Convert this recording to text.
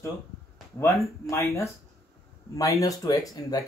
To 1 minus minus 2x in bracket.